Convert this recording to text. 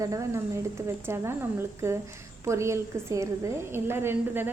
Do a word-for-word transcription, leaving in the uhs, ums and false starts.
தடவை நம்ம எடுத்து வச்சா தான் நம்மளுக்கு பொரியலுக்கு சேருது. இல்லை ரெண்டு தடவை.